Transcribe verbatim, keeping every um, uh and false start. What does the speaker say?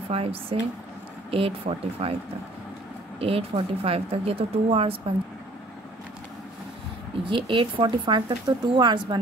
Five से eight forty five तक, eight forty five तक ये तो टू आवर्स बन, ये eight forty five तक तो टू आवर्स बन।